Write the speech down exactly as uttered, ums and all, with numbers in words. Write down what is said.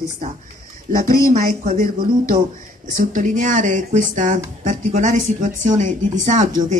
La prima, ecco, aver voluto sottolineare questa particolare situazione di disagio che